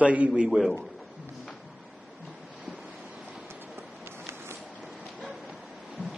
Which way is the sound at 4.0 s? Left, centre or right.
Right.